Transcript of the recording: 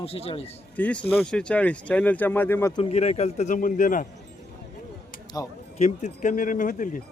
940. 30,940. चॅनलच्या माध्यमातून गिरायकाला तर जमून देणार? हो. किमतीत कमी रमी होतील की?